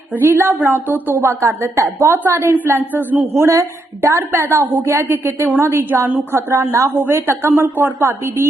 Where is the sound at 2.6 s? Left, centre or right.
Right.